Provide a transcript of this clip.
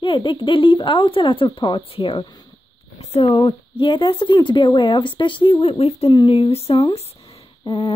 Yeah, they leave out a lot of parts here. So yeah, that's a thing to be aware of, especially with the new songs.